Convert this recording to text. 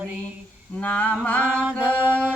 नामा.